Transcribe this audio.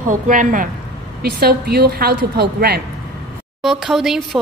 Programmer. We show you how to program. For coding for.